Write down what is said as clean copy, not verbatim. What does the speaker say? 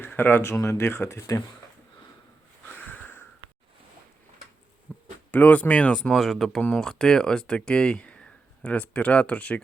Раджу не дихати тим. Плюс-мінус може допомогти ось такий респіраторчик.